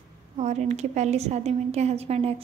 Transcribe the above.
और इनकी पहली शादी में इनके हस्बैंड।